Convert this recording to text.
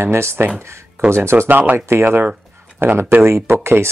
And this thing goes in. So it's not like the other, like on the Billy bookcase.